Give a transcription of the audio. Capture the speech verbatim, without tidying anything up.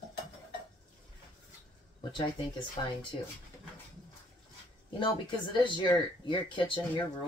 Which I think is fine too. You know, because it is your, your kitchen, your rules.